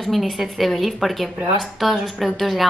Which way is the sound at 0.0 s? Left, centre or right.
Centre.